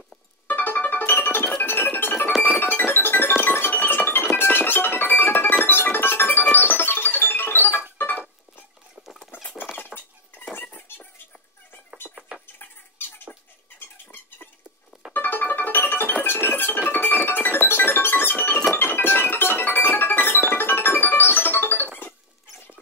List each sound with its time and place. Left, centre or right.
0.5 s music: left
9.3 s cutlery: left
10.5 s a sound: left
15.1 s music: left